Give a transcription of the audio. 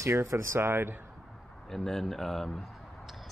Here for the side, and then.